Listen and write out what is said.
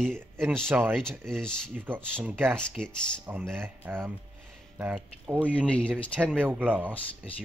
Inside is you've got some gaskets on there. Now all you need, if it's 10mm glass, is